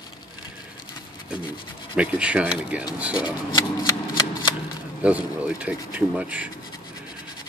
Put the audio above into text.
And make it shine again. So it doesn't really take too much.